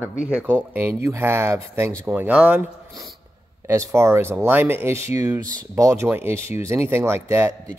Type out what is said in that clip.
A vehicle and you have things going on as far as alignment issues, ball joint issues, anything like that that